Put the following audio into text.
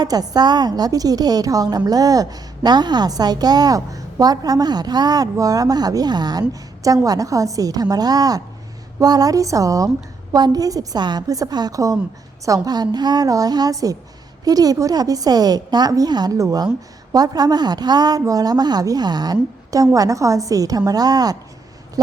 จัดสร้างและพิธีเททองนำเลิกณหาดทรายแก้ว วัดพระมหาธาตุวรมหาวิหาร จังหวัดนครศรีธรรมราช วาระที่ 2 วันที่ 13 พฤษภาคม 2550 พิธีพุทธาภิเษกณวิหารหลวง วัดพระมหาธาตุวรมหาวิหาร จังหวัดนครศรีธรรมราช